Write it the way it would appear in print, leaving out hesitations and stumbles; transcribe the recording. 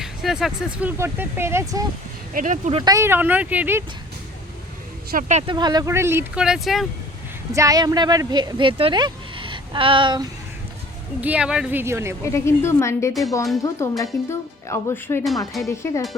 সেটা সাকসেসফুল করতে পেরেছে। এটা তো পুরোটাই রনর ক্রেডিট, সবটা এত ভালো করে লিড করেছে। যাই আমরা আবার ভেতরে গিয়ে আবার ভিডিও নেব। এটা কিন্তু মানডেতে বন্ধ, তোমরা কিন্তু অবশ্যই এটা মাথায় রেখে তারপর।